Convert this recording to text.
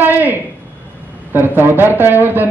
नाही, तर चवदार तळ्यावर.